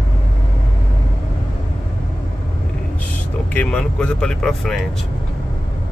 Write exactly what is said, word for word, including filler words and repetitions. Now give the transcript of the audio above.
Estão queimando coisa pra ali pra frente.